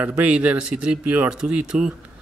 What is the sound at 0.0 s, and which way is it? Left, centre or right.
Speech, centre.